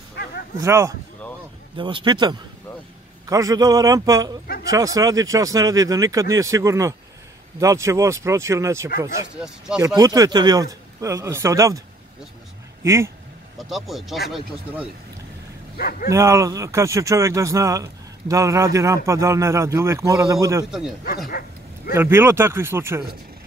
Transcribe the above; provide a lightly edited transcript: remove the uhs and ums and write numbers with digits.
Zdravo. Zdravo. Da vas pitam. Da. Kažu da ova rampa čas radi, čas ne radi, da nikad nije sigurno da li će voz proći ili neće proći. Jeste, jeste. Jel putujete vi ovde? Ste odavde? Jesmo, jesmo. I? Pa tako je, čas radi, čas ne radi. Ne, ali kad će čovek da zna da li radi rampa, da li ne radi, uvek mora da bude. Pitanje. Jel bilo takvih slučajeva?